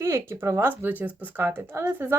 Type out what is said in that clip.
Які про вас будуть розпускати. Але це